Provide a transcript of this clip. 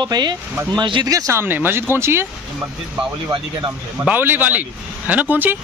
है ये मस्जिद के सामने। मस्जिद कौन सी है? मस्जिद बावली वाली के नाम से। बावली वाली है ना, कौन सी?